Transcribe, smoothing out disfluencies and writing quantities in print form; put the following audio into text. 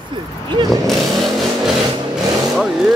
Oh yeah.